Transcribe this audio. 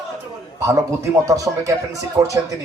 ভালো বুদ্ধিমত্তার সঙ্গে ক্যাপ্টেন্সি করছেন তিনি।